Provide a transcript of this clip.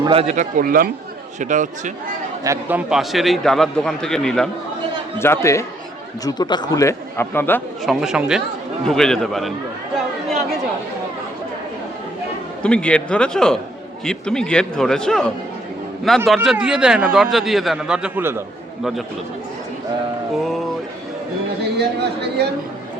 আমরা যেটা করলাম সেটা হচ্ছে একদম পাশের এই ডালার দোকান থেকে নিলাম, যাতে জুতোটা খুলে আপনারা সঙ্গে সঙ্গে ঢুকে যেতে পারেন। তুমি গেট ধরেছো কি? তুমি গেট ধরেছো? না, দরজা দিয়ে দেয় না, দরজা দিয়ে দেয় না, দরজা খুলে দাও, দরজা খুলে দাও। ও।